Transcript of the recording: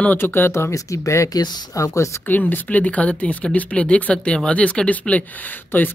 हो चुका है। तो हम इसकी बैक इस आपको स्क्रीन डिस्प्ले दिखा देते हैं। इसका डिस्प्ले देख सकते हैं, वाज़ेह इसका डिस्प्ले। तो इस।